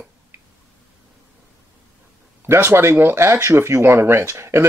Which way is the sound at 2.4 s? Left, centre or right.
Right.